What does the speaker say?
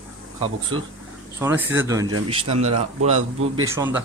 Kabuksuz. Sonra size döneceğim. İşlemlere biraz bu 5-10 dakika.